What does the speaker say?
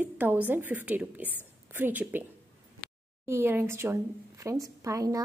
1050 rupees, free shipping. Ear rings చూడండి friends, పైన.